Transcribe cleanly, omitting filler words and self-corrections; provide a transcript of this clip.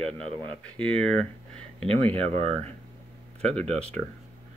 Got another one up here, and then we have our feather duster.